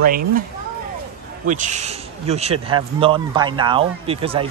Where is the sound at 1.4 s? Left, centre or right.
Centre.